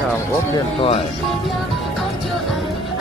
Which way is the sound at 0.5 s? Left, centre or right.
Left.